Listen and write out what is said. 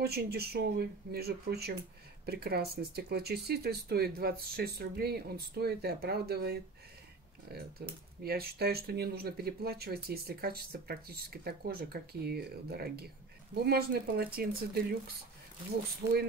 Очень дешевый, между прочим, прекрасный стеклоочиститель. Стоит 26 рублей. Он стоит и оправдывает. Это, я считаю, что не нужно переплачивать, если качество практически такое же, как и у дорогих. Бумажное полотенце Делюкс, двухслойное.